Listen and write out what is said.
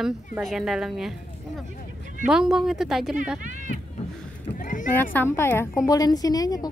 Bagian dalamnya. Buang-buang itu tajam ntar. Banyak sampah ya. Kumpulin di sini aja kok.